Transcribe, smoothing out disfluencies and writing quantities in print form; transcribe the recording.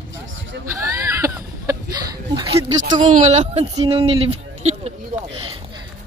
Bakit gusto mong malaman sinong nilibing dito?